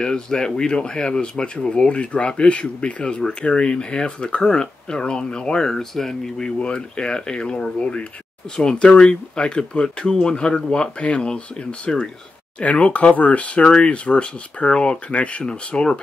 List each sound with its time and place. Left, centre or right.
0.0 s speech: centre; by 15.4 s left
15.4 s speech: left